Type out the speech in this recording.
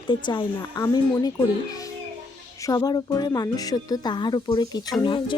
চাই না। আমি মনে করি সবার ওপরে মানুষ সত্য, তাহার ওপরে কিছু না।